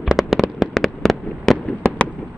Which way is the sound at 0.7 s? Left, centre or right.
Centre.